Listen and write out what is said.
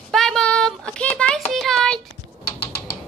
Bye, Mom. Okay, bye, sweetheart.